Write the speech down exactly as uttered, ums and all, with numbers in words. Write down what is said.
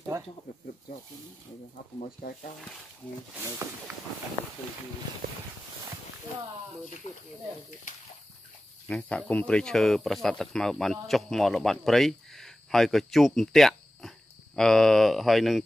ព្រឹបព្រឹបជាប់ហើយហាប់មកឆ្កែកោ នេះសហគមន៍ព្រៃឈើប្រាសាទតាខ្មៅបានចុះមកល្បាតព្រៃហើយក៏ជួបអន្ទាក់អឺហើយនឹង។